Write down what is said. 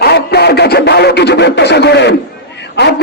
আপনার কাছে ভালো কিছু প্রত্যাশা করেন।